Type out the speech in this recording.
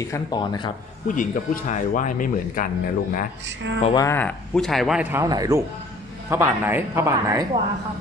ขั้นตอนนะครับ ผู้หญิงกับผู้ชายไหว้ไม่เหมือนกันนะลูกนะ เพราะว่าผู้ชายไหว้เท้าไหนลูก พระบาทไหน พระบาทไหน ขวาครับ